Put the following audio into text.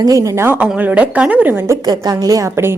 என்னன்னா அவங்களோட கணவர் வந்து கேட்காங்களே அப்படின்னு.